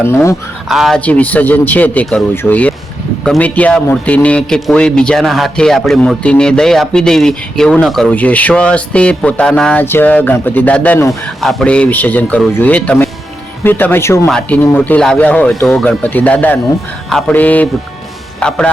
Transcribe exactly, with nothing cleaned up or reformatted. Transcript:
નું આ જે વિસર્જન છે તે કરવું જોઈએ. ગમે ત્યાં મૂર્તિને કે કોઈ બીજાના હાથે આપણે મૂર્તિને દઈ આપી દેવી એવું ન કરવું જોઈએ. સ્વહસ્તે પોતાના જ ગણપતિ દાદાનું આપણે વિસર્જન કરવું જોઈએ. તમે તમે જો માટીની મૂર્તિ લાવ્યા હોય તો ગણપતિ દાદાનું આપણે આપણા.